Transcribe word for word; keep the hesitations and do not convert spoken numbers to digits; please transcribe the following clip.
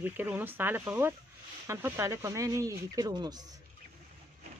يجي كيلو ونص علف اهوت، هنحط عليه كمان يجي كيلو ونص.